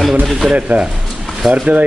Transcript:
Que no te interesa. Parte de ahí.